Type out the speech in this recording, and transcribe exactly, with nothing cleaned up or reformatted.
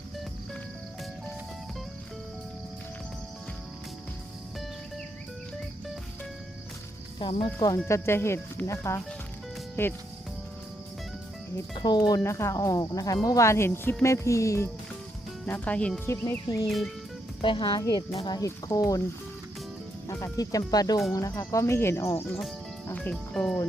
ค่ะเมื่อก่อนก็จะเห็ดนะคะ เห็ด เห็ดโคลนนะคะออกนะคะ เมื่อวานเห็นคลิปแม่พี นะคะ เห็นคลิปแม่พีไปหาเห็ดนะคะ เห็ดโคลน นะคะ ที่จำปาดงนะคะ ก็ไม่เห็นออกเนาะอ่ะเห็ดโคลน